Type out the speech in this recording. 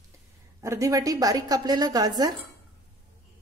अर्धी वाटी बारीक कापलेलं गाजर.